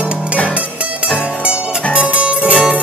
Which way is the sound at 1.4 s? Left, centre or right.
Right.